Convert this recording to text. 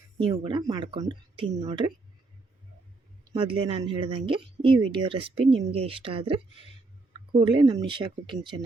ನೀವು ಕೂಡ ಮಾಡಿಕೊಂಡು ತಿಂದು ನೋಡಿರಿ. ಮೊದಲೇ ನಾನು ಹೇಳ್ದಂಗೆ ಈ ವಿಡಿಯೋ ರೆಸಿಪಿ ನಿಮಗೆ ಇಷ್ಟ ಆದರೆ ಕೂಡಲೇ ನಮ್ಮ ನಿಶಾ ಕುಕ್ಕಿಂಗ್ ಚಾನಲ್.